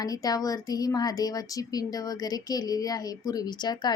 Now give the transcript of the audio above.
आणि त्यावरतीही महादेवाची पिंड वगैरे केलेली आहे. पूर्वीच्या काळी.